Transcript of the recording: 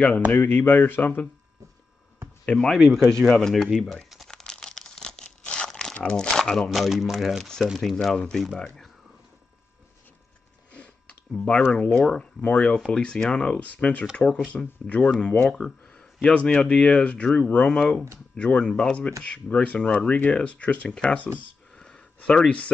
Got a new eBay or something? It might be because you have a new eBay. I don't know. You might have 17,000 feedback. Byron Laura, Mario Feliciano, Spencer Torkelson, Jordan Walker, Yusniel Diaz, Drew Romo, Jordan Balazovic, Grayson Rodriguez, Triston Casas, 37.